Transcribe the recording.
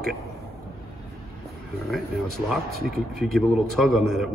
It. All right, now it's locked. You can, if you give a little tug on that, it